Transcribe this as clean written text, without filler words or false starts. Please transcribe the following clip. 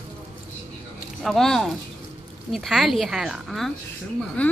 老公，你太厉害了啊！是吗？